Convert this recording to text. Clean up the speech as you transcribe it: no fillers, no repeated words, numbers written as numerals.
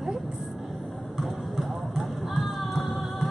Works.